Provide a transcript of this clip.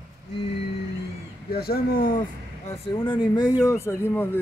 Y viajamos hace un año y medio, salimos de